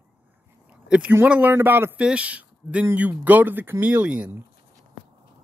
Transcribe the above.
If you want to learn about a fish, then you go to the chameleon.